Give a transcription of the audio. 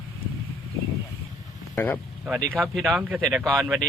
นะครับ สวัสดีครับพี่น้องเกษตรกรวันนี้